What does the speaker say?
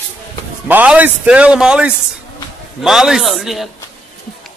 Malis, tel, malis. Malis.